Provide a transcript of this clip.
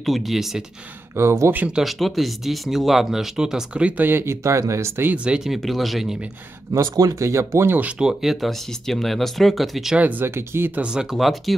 Тут 10. В общем-то, что-то здесь неладное, что-то скрытое и тайное стоит за этими приложениями. Насколько я понял, что эта системная настройка отвечает за какие-то закладки.